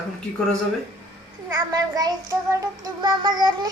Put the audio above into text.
এখন কি করা যাবে? আমার গাড়িতে করে তুমি আমার জন্য।